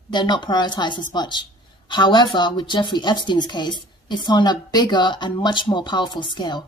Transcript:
They're not prioritized as much. However, with Jeffrey Epstein's case, it's on a bigger and much more powerful scale.